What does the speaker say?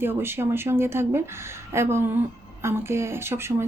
অবশ্যই আমার সঙ্গে থাকবেন এবং আমাকে সবসময়।